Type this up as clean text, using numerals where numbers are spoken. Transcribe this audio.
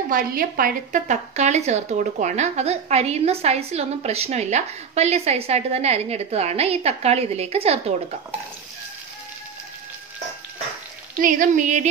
വലിയ പഴുത്ത തക്കാളി ചേർത്ത് കൊടുക്കുവാണ്. അത് അരിയുന്ന സൈസിലൊന്നും പ്രശ്നമില്ല, വലിയ സൈസായിട്ട് തന്നെ അരിഞ്ഞെടുത്തതാണ്. ഈ തക്കാളി ഇതിലേക്ക് ചേർത്ത് കൊടുക്കാം. ഇനി ഇത് മീഡിയം